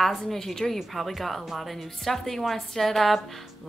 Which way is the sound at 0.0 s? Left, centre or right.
Centre.